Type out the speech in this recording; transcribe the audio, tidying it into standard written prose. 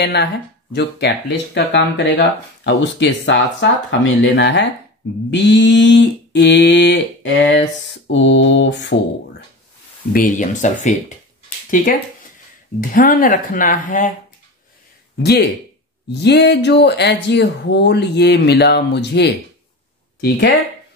लेना है जो कैटलिस्ट का काम करेगा, और उसके साथ साथ हमें लेना है BaSO4 barium sulphate. ठीक है, ध्यान रखना है ये जो as a whole ये मिला मुझे, ठीक है।